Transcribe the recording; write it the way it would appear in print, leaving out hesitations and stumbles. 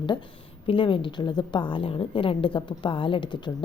പിന്നെ വേണ്ടിയിട്ടുള്ളത് പാലാണ്. ഞാൻ 2 കപ്പ് പാലെടുത്തിട്ടുണ്ട്.